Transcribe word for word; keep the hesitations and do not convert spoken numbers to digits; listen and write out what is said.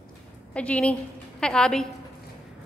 Hi, Jeannie. Hi, Abby.